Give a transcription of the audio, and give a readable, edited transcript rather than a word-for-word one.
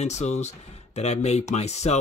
Pencils that I made myself.